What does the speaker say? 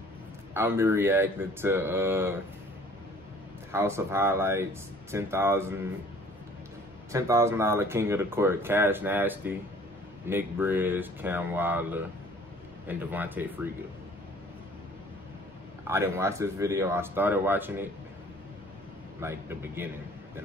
I'm be reacting to House of Highlights, $10,000 King of the Court, Cash Nasty, Nick Briz, Cam Wilder, and Devontae Friga. I didn't watch this video. I started watching it like the beginning. Then